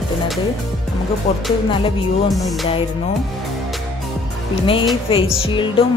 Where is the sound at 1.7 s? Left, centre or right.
Centre.